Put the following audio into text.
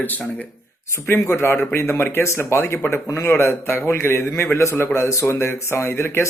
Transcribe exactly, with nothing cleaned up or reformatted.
வச்சுட்டானுங்க. Supreme court order படி இந்த மாதிரி கேஸ்ல பாதிக்கப்பட்ட பொண்ணுங்களோட தகவல்கள் எதுவுமே வெளில சொல்லக்கூடாது. ஸோ இந்த ச- இதுல கேஸ்.